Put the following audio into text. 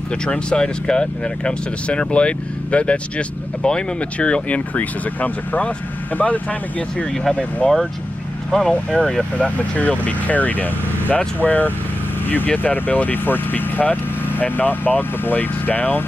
The trim side is cut, and then it comes to the center blade. That's just volume of material increases. It comes across, and by the time it gets here, you have a large tunnel area for that material to be carried in. That's where you get that ability for it to be cut and not bog the blades down.